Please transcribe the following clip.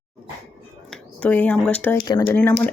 তো এই আম গাছটা কেন জানি না আমার।